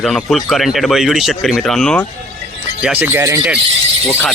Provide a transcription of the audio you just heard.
मित्रांनो, फुल करंटेड बैलजोडी शेतकरी मित्रांनो. हे असे गॅरंटेड व.